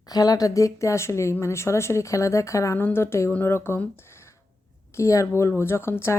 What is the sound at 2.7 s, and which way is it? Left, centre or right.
A woman's voice, left.